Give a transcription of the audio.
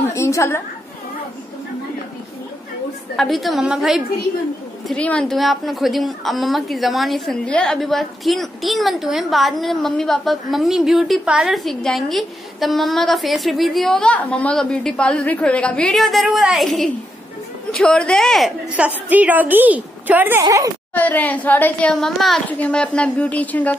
इंशाल्लाह। अभी तो मम्मा भाई 3 मंथ हुए, आपने खुद ही मम्मा की जबान ही सुन लिया। अभी बस 3 मंथ हुए हैं, बाद में mummy papa mummy beauty parlour सीख जाएंगी, तब मम्मा का फेस रिवील भी होगा, मम्मा का ब्यूटी पार्लर भी खुलेगा, वीडियो जरूर आएगी। छोड़ दे सस्ती डॉगी, छोड़ दे। रहे हैं 6:30, मम्मा आ चुके हैं भाई अपना ब्यूटिशियन का।